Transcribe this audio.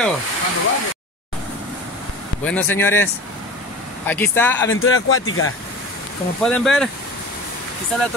Bueno, señores, aquí está Aventura Acuática. Como pueden ver, aquí está la